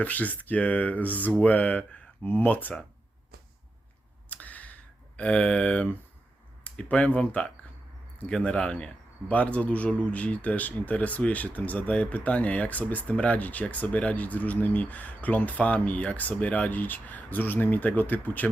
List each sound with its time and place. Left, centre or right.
0.0 s speech: left
4.3 s a sound: centre
6.7 s speech: centre